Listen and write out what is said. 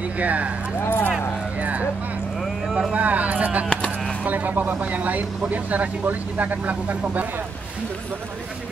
Tiga. Ya. Lempar, Pak. Oleh bapak-bapak yang lain, kemudian secara simbolis kita akan melakukan pembagian.